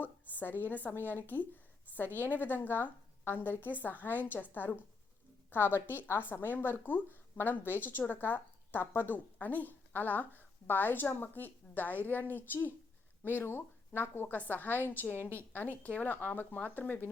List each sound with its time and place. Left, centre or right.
0.0 s a woman's voice: left
5.5 s a woman's voice: left